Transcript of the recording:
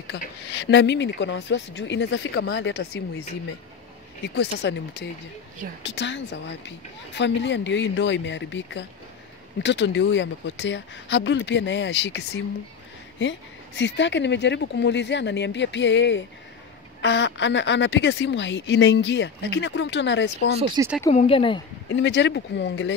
Na mimi niko na wasiwasi juu inaweza fika mahali hata simu izime, ikuwe sasa ni mteja. Tutaanza wapi? Familia ndio hii, ndoa imeharibika, mtoto ndio huyu amepotea, Abdul pia na yeye ashiki simu, eh? Sistake nimejaribu kumuulizia, ananiambia pia yeye anapiga simu inaingia, lakini hakuna mtu ana respond. So sistaki umeongea naye? Nimejaribu kumuongelesha.